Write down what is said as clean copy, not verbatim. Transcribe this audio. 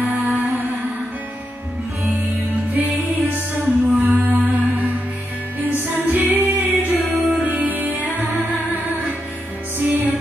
Mimpi semua insan di dunia. Siap.